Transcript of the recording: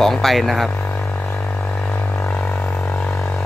ของไปนะครับ